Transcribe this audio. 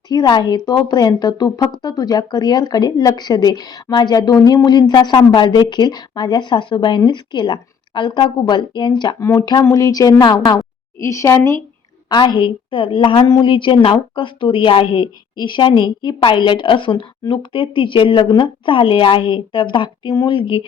स्थिर आहे तोपर्यंत तू फक्त तुझ्या करिअरकडे लक्ष दे. माझ्या दोन्ही मुलींचा सांभाळ देखील माझ्या सासूबाईंनीच केला. अलका कुबल यांच्या मोठ्या मुलीचे नाव ईशानी आहे तर लहान मुलीचे नाव कस्तुरी आहे. ईशानी ही पायलट असून नुकतेच तिचे लग्न झाले आहे, तर धाकटी मुलगी.